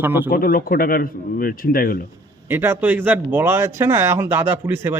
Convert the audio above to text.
কত লক্ষ টাকার ছিনতাই হলো? এটা তো এক্সাক্ট বলা যাচ্ছে না, এখন দাদা পুলিশ।